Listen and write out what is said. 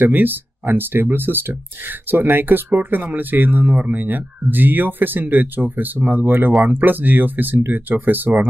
Is unstable system. So Nyquist പ്ലോട്ടിൽ നമ്മൾ ചെയ്യുന്നതെന്ന് പറഞ്ഞു കഴിഞ്ഞാൽ G of S into H of എസും അതുപോലെ 1 plus G of S into H of എസും ആണ്.